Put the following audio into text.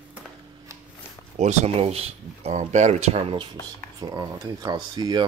Order some of those battery terminals from I think it's called CF.